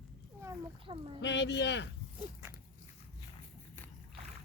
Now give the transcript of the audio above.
แม่มุกทำไม แม่ไอเดีย